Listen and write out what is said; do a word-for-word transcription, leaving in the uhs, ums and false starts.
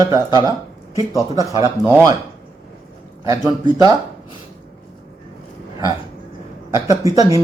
তারা ঠিক ততটা খারাপ নয়। একজন পিতা, হ্যাঁ, একটা পিতা।